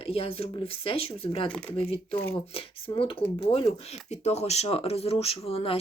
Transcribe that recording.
Я зроблю все, щоб забрати тебе від того смутку, болю, від того, що розрушувало наші.